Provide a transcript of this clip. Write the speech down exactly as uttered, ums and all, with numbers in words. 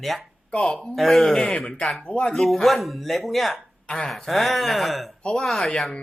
เนี้ย ก็ไม่แน่เหมือนกัน เพราะว่าที่ ลูเวนอะไรพวกเนี้ย อ่าใช่นะครับ เพราะว่าอย่าง